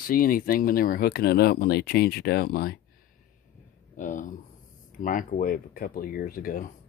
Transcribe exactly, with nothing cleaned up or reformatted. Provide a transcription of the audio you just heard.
See anything when they were hooking it up when they changed out my um, microwave a couple of years ago.